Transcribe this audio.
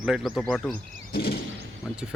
లైట్లతో పాటు మంచి.